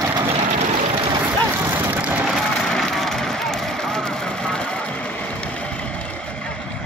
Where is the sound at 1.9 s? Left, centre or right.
Right.